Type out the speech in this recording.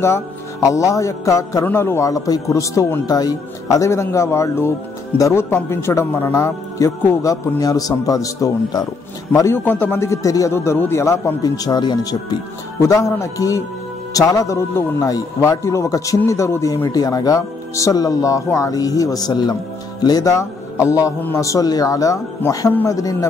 అల్లాహ్ యొక్క కరుణలు వాళ్లపై కురుస్తూ ఉంటాయి. అదేవిధంగా వాళ్ళు దరూద్ పంపించడం వలన ఎక్కువగా పుణ్యాలు సంపాదిస్తూ ఉంటారు. మరియు కొంతమందికి తెలియదు దరూద్ ఎలా పంపించాలి అని చెప్పి. ఉదాహరణకి చాలా దరూద్లు ఉన్నాయి. వాటిలో ఒక చిన్ని దరూద్ ఏమిటి అనగా సల్లల్లాహు అలీహి వసల్లం లేదా అల్లాహుమ్మ సల్లి అలా ముహమ్మద్.